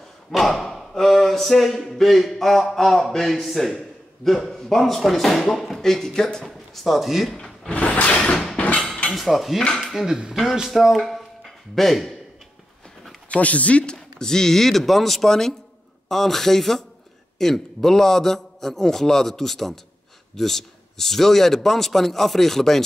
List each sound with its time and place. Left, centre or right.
0.3 s a sound: centre
1.9 s a man's voice: centre
7.3 s wood: centre
7.7 s a sound: left
9.1 s dishes: centre
9.8 s a man's voice: centre
13.3 s speech: left
14.2 s a man's voice: centre